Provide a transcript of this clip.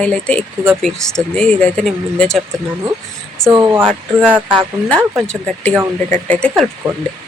అయితే ఎక్కువగా పీలుస్తుంది. ఇదైతే నేను ముందే చెప్తున్నాను. సో వాటర్గా కాకుండా కొంచెం గట్టిగా ఉండేటట్టు అయితే కలుపుకోండి.